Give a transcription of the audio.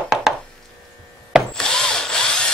(no speech)